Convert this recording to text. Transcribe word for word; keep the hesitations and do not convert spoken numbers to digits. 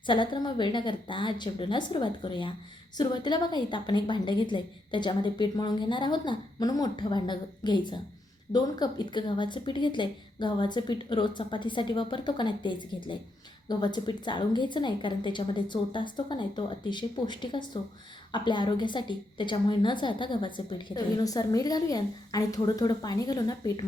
चला तर मग वेळ न करता आजच्या व्हिडिओला सुरुवात करूया. सुरुवातीला बघा, इथं आपण एक भांडं घेतलं आहे, त्याच्यामध्ये पीठ मळून घेणार आहोत ना, म्हणून मोठं भांडं घ्यायचं. दोन कप इतकं गव्हाचं पीठ घेतलं आहे. गव्हाचं पीठ रोज चपातीसाठी वापरतो का नाही तेच घेतलं आहे. गव्हाचं पीठ चाळून घ्यायचं नाही, कारण त्याच्यामध्ये चोथा असतो का नाही तो अतिशय पौष्टिक असतो आपल्या आरोग्यासाठी, त्याच्यामुळे न चाळता गव्हाचं पीठ घेतलं. चवीनुसार मीठ घालूयात आणि थोडं थोडं पाणी घालून ना पीठ.